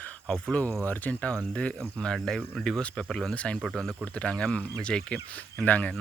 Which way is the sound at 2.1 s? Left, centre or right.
Centre.